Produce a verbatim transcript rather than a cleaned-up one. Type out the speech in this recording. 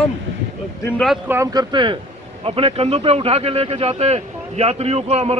हम दिन रात काम करते हैं, अपने कंधों पे उठा के लेके जाते हैं यात्रियों को अमर।